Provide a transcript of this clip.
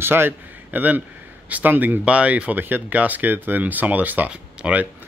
Inside, and then standing by for the head gasket and some other stuff. All right.